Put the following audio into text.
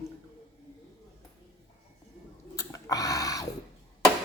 อ้าว